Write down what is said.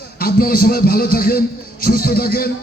আপনারা সবাই ভালো থাকেন, সুস্থ থাকেন।